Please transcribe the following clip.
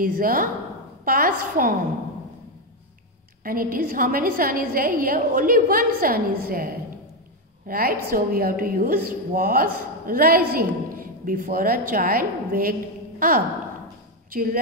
Is a past form. And it is how many sun is there? Here only one sun is there. Right? So we have to use was rising before a child waked up. Children.